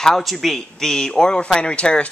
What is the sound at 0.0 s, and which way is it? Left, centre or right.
Speech, centre.